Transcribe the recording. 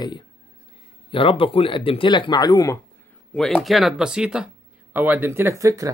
يا رب أكون قدمت لك معلومة وإن كانت بسيطة، أو قدمت لك فكرة.